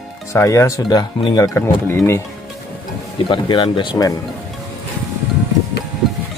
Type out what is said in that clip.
Saya sudah meninggalkan mobil ini di parkiran basement.